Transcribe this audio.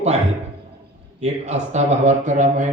आहेत. एक आस्था भावार्थ रामायण.